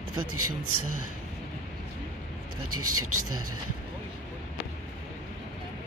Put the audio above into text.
2024.